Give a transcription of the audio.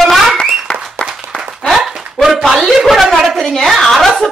ஒரு பள்ளிக்கூடம் நடத்துறீங்க, அரசு.